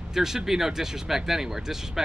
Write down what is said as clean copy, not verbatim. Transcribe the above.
There should be no disrespect anywhere. Disrespect.